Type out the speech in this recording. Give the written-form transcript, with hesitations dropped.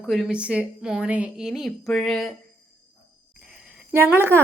ഒരുമിച്ച് മോനെ ഇനി ഇപ്പോഴ് ഞങ്ങളൊക്കെ.